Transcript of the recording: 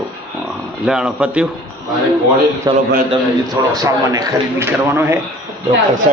લેણો પત્યું. ચલો ભાઈ, તમે થોડોક સામાન ખરીદી કરવાનો છે ડૉક્ટર.